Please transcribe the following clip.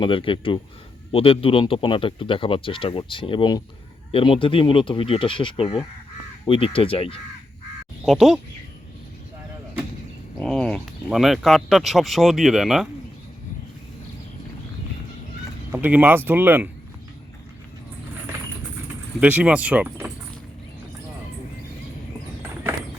আপনাদেরকে একটু ওদের দুরন্তপনাটা একটু দেখাবার চেষ্টা করছি এবং এর মধ্যে দিয়ে মূলত ভিডিওটা শেষ করব। ওই দিকটা যাই। কত? ও, মানে কাঠ টাট সব সহ দিয়ে দেয় না? আপনি কি মাছ ধরলেন? দেশি মাছ সব?